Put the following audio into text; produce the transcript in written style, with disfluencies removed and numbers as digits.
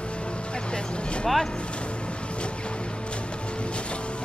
What this is the boss?